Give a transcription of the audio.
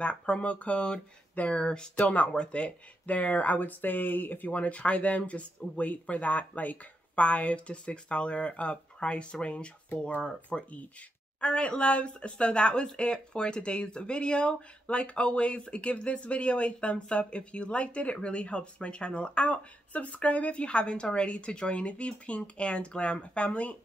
That promo code, they're still not worth it. I would say if you want to try them, just wait for that like $5 to $6 price range for each. All right, loves, so that was it for today's video. Like always, give this video a thumbs up if you liked it. It really helps my channel out. Subscribe if you haven't already to join the Pink and Glam family.